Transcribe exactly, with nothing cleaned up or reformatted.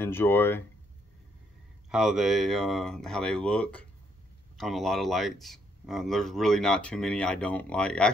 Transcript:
Enjoy how they uh, how they look on a lot of lights. Uh, there's really not too many I don't like.